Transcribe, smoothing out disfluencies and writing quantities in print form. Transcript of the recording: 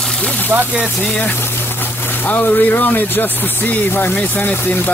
These buckets here, I'll rerun it just to see if I miss anything, but.